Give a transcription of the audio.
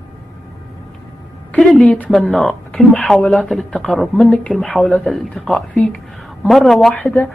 كل اللي يتمناه، كل محاولاته للتقرب منك، كل محاولاته للالتقاء فيك، مرة واحدة.